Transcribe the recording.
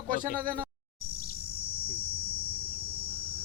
Question ಅದೇನೋ.